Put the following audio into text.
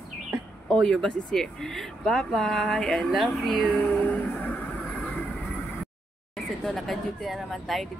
Oh, your bus is here. Bye-bye. I love you. Kasi ito, naka-duty na naman tayo dito.